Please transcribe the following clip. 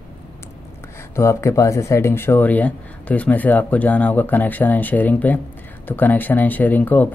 तो आपके पास ये सेटिंग शो हो रही है। तो इसमें से आपको जाना होगा connection and sharing पे। तो connection and sharing को।